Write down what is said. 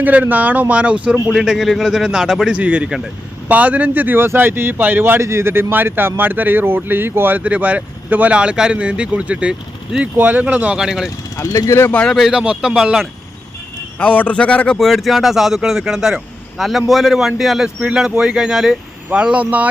ഒരു നാണോ മാനോ ഉസുറും പുള്ളി ഉണ്ടെങ്കിൽ നിങ്ങൾ ഇതിന് നടപടി സ്വീകരിക്കണ്ടേ? 15 ദിവസമായിട്ട് ഈ പരിപാടി ചെയ്തിട്ട് ഇമ്മാരി തമ്മാടിത്തര ഈ റോട്ടിൽ ഈ കോലത്തിൽ ഇതുപോലെ ആൾക്കാർ നീന്തി കുളിച്ചിട്ട് ഈ കോലങ്ങൾ നോക്കാൻ നിങ്ങൾ. അല്ലെങ്കിൽ മഴ പെയ്താൽ മൊത്തം വെള്ളമാണ്. ആ ഓട്ടോറിക്ഷക്കാരൊക്കെ പേടിച്ച് കണ്ടാ സാധുക്കൾ നിൽക്കണം. തരോ നല്ല പോലെ ഒരു വണ്ടി നല്ല സ്പീഡിലാണ് പോയി കഴിഞ്ഞാൽ വെള്ളം ഒന്നായി.